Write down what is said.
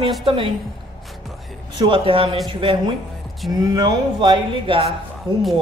Também. Se o aterramento estiver ruim, não vai ligar o